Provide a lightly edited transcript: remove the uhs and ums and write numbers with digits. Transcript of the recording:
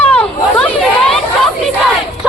দোষীদের শাস্তি চাই।